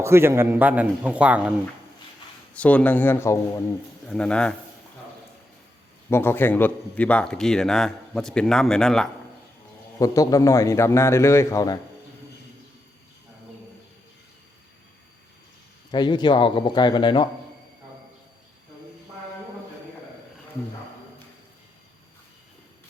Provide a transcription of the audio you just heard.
คือจั่งกันบ้านนั้นขว้างๆ อันโซนทางเฮือนเขาอันนั้นนะ หม่องเขาแข่งรถวิบากตะกี้น่ะนะ มันสิเป็นน้ำแบบนั้นล่ะ ฝนตกดำน้อยนี่ดำนาได้เลยเขานะ ใครอยู่เที่ยวเอาก็บ่ไกลปานใดเนาะ ครับ มาอยู่ครับ แถวนี้ก็ได้